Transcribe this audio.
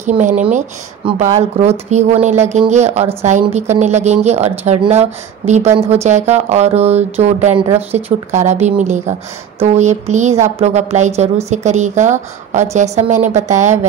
ही महीने में बाल ग्रोथ भी होने लगेंगे और शाइन भी करने लगेंगे और झड़ना भी बंद हो जाएगा और जो डैंड्रफ से छुटकारा भी मिलेगा। तो ये प्लीज़ आप लोग अप्लाई ज़रूर से करिएगा और जैसा मैंने बताया।